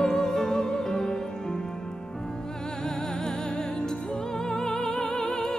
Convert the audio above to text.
And the